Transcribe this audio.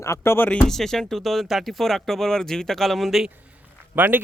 October registration, 2034 October వరకు జీవితకాలం ఉంది బండికి.